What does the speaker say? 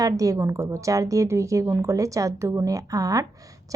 4 দিয়ে গুণ করব। 4 দিয়ে 2কে গুণ করলে 4 দুগুণে 8।